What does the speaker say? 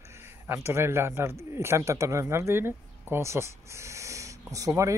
Antonella Nardini, Santa Antonella Nardini con suo marito.